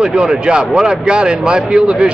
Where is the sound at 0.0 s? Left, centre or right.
Centre.